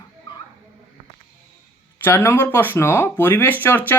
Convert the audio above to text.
4 নম্বর প্রশ্ন, পরিবেশ চর্চা।